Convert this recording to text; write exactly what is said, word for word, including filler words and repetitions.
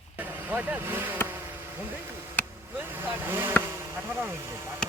কয়টা? আঠারো।